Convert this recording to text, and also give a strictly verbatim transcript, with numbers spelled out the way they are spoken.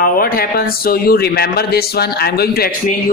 What happens? So you remember this one. I'm going to explain you.